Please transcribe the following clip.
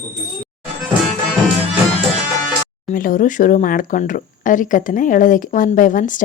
ಆಮೇಲೆ ಅವರು ಶುರು ಮಾಡಿಕೊಂಡ್ರು ಹರಿಕತೆನ ಹೇಳೋದಕ್ಕೆ, one by one.